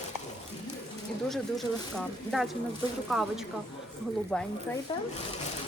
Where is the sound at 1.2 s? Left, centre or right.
Centre.